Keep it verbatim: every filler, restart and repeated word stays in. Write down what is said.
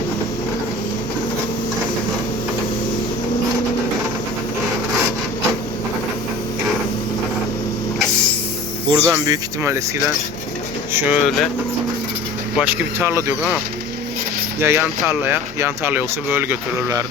Buradan büyük ihtimal eskiden şöyle başka bir tarla da yok ama ya yan tarlaya, yan tarlaya olsa böyle götürürlerdi.